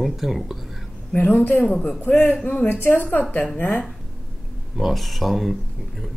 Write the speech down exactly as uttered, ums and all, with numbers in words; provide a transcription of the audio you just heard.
ロン天国だね。メロン天国、これもうめっちゃ安かったよね。まあ、さん。